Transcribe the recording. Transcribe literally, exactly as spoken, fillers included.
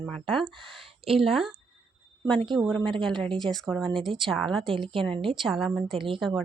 అనమాట. ఇలా మనకి ఊరమిరగాయలు రెడీ చేసుకోవడం అనేది చాలా తేలికేనండి. చాలామంది తెలియక కూడా.